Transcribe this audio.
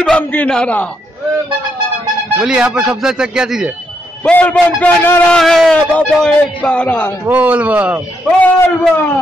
बम की नारा। बोलिए, यहाँ पर सबसे अच्छा क्या चीज है? बोल बम का नारा है बाबा, एक सहारा है। बोल बम। बोल बम।